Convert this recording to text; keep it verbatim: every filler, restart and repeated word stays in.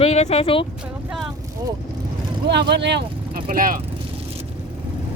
รีไปใช้ซู ไปกับช่อง โอ้ กูเอาเบิดแล้ว เอาไปแล้ว